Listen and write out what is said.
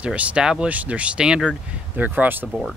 They're established, they're standard, they're across the board.